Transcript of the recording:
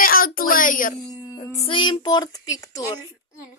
Outlier. Це import picture. Я не.